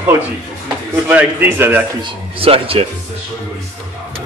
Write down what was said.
Chodzi. Kurwa, jak diesel jakiś. Słuchajcie.